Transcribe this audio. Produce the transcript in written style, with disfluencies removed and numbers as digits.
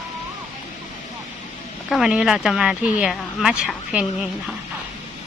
ก็วันนี้เราจะมาที่มัชฉะเพนนีนะคะ